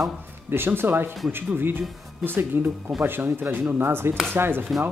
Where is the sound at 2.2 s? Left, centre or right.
Right.